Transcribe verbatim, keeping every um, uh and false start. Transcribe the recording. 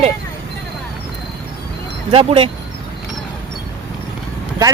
जा पुढे.